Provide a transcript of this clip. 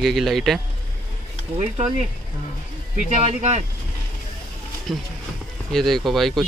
की लाइट है। हो गई ट्रॉली? पीछे वाली कहाँ है? ये देखो भाई कुछ।